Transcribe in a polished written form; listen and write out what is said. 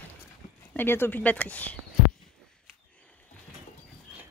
On a bientôt plus de batterie.